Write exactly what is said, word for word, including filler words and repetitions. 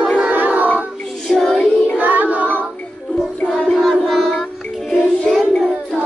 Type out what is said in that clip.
Maman, jolie maman, pour toi maman, que j'aime tant.